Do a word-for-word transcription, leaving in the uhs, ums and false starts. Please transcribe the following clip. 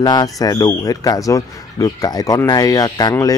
Là sẽ đủ hết cả rồi. Được cái con này căng lên.